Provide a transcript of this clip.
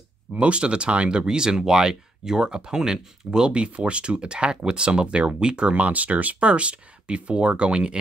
Most of the time, the reason why your opponent will be forced to attack with some of their weaker monsters first before going